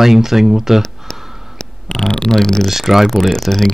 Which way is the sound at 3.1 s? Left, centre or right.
Centre.